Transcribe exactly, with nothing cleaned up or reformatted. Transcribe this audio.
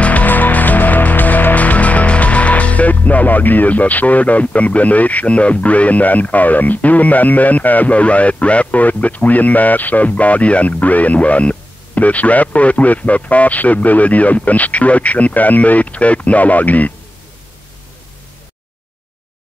Technology is a sort of combination of brain and arm. Human men have a right rapport between mass of body and brain one. This rapport with the possibility of construction can make technology.